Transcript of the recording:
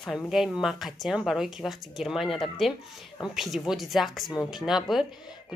Фамилияи ма қатъиян, барое ки вақти Германияда будем, переводи ЗАГС мумкин набуд.